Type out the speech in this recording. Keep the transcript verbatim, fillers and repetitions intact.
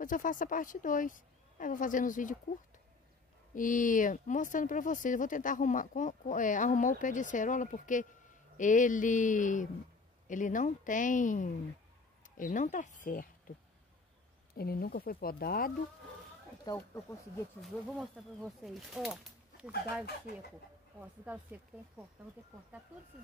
Depois eu faço a parte dois. Aí eu vou fazendo os vídeos curtos e mostrando pra vocês. Eu vou tentar arrumar, com, com, é, arrumar o pé de acerola, porque ele, ele não tem, ele não tá certo. Ele nunca foi podado. Então eu consegui a tesoura. Vou mostrar pra vocês, ó, esses galhos secos. Ó, esses galhos secos tem que cortar, vou ter que cortar todos esses.